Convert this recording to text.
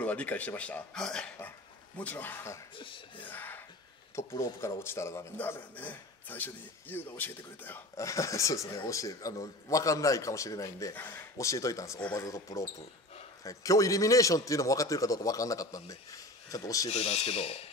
は理解してました？はい、もちろん。トップロープから落ちたらダメ。ダメだね。最初にユウが教えてくれたよ。そうですね、分かんないかもしれないんで教えといたんです、 Over the Top Rope。はい、今日イリミネーションっていうのも分かってるかどうか分かんなかったんで、ちゃんと教えといたんですけど。